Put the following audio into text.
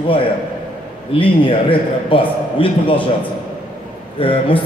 Линия ретро-бас будет продолжаться.